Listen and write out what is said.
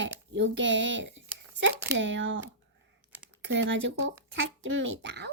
요게 세트예요. 그래가지고 샀습니다.